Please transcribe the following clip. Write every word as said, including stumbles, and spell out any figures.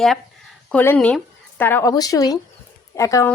App খোলেননি, তারা অবশ্যই account.